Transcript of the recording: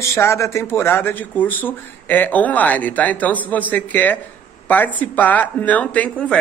Fechada a temporada de curso online, tá? Então, se você quer participar, não tem conversa.